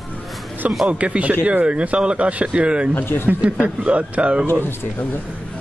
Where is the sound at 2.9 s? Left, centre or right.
Left.